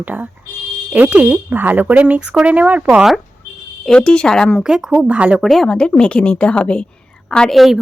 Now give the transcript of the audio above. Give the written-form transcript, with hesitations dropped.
এটি ভালো করে মিক্স করে নেওয়ার পর এটি সারা মুখে খুব ভালো করে আমাদের মেখে নিতে হবে। আর এই